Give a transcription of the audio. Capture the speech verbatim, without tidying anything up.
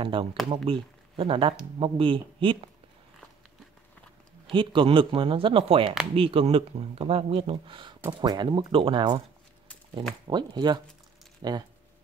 Đồng cái móc bi rất là đắt, móc bi hít hít cường lực mà nó rất là khỏe, bi cường lực các bác biết nó nó khỏe đến mức độ nào không? Đây này, ôi thấy chưa, đây này.